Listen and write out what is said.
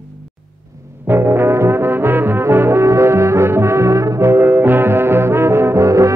(no speech)